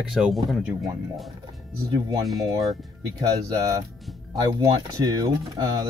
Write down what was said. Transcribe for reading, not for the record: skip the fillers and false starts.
So we're gonna do one more. Let's do one more because I want to.